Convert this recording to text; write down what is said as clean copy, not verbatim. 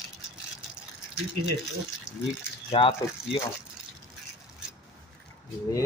Mix jato aqui, ó. Beleza?